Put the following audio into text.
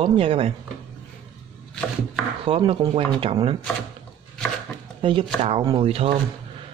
Khóm nha các bạn, khóm nó cũng quan trọng lắm, nó giúp tạo mùi thơm.